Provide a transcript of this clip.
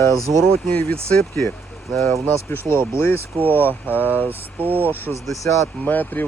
Зворотньої відсипки в нас пішло близько 160 метрів.